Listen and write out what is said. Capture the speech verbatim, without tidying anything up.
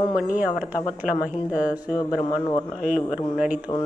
பண்ணி அவர் தவத்தில் மகிழ்ந்த சிவபெருமான் ஒரு நாள் இவர் முன்னாடி தோன்றி.